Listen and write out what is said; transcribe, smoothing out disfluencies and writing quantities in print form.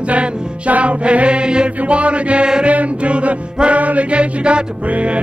And shout, hey, hey, if you want to get into the pearly gates, you got to pray.